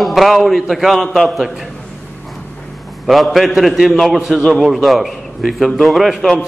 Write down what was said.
Браун и така нататък. Брат Петре, ти много се заблуждаваш. Викам, добре, щом